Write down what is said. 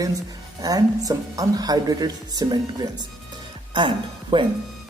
And some unhydrated cement grains. And when